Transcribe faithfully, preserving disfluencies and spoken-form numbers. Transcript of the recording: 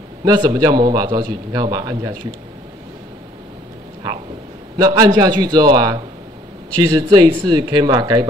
那什么叫魔法抓取？你看我把它按下去。好，那按下去之后啊，其实这一次 Canva 改版。